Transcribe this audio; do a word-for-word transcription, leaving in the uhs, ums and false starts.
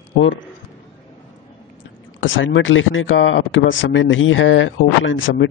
और असाइनमेंट लिखने का आपके पास समय नहीं है, ऑफलाइन सबमिट।